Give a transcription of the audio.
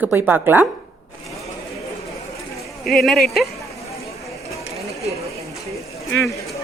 போய் பார்க்கலாம். இது என்ன ரேட்டு? 575. ம்.